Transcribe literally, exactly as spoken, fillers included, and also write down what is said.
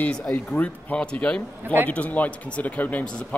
Is a group party game. Okay. Vladia doesn't like to consider Codenames as a party.